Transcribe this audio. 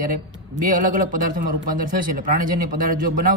ત્યારે બે અલગ અલગ પદાર્થોમાં રૂપાંતર થશે. એટલે પ્રાણીજન્ય પદાર્થ જો બનાવશે.